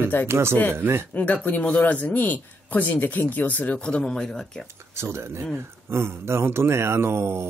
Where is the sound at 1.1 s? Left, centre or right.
Left.